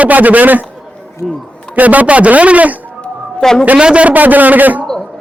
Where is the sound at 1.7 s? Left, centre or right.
Right.